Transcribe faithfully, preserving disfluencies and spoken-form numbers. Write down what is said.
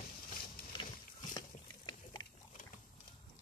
(no speech)